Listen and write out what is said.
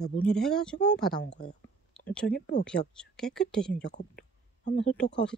문의를 해가지고 받아온 거예요. 엄청 예쁘고 귀엽죠? 깨끗해 심지어 컵도. 한번 소독하고.